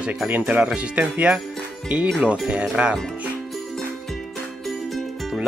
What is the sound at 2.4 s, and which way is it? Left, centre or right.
Speech, centre.